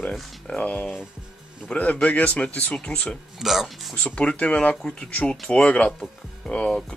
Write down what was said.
Добре, в БГ сме, ти си от Русе. Да. Кои са първите имена, които чу от твоя град пък?